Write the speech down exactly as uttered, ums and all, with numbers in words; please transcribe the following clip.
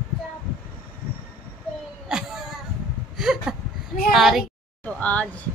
आ रही। तो आज।